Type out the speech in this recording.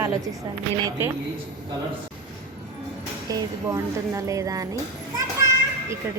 ఆలోచిస్తాను నేనైతే, ఏది బాగుంటుందా లేదా అని. ఇక్కడ.